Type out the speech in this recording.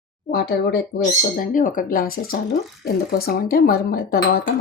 Water కూడా ఎక్కువ వేసుకోవద్దండి, ఒక గ్లాసే చాలు. ఎందుకోసం అంటే మరి తర్వాత.